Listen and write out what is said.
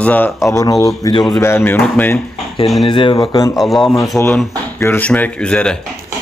Abone olup videomuzu beğenmeyi unutmayın. Kendinize iyi bakın. Allah'a emanet olun. Görüşmek üzere.